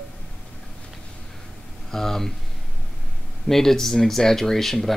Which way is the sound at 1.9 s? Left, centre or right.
Centre.